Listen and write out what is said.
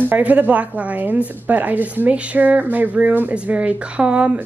Sorry for the black lines, but I just make sure my room is very calm,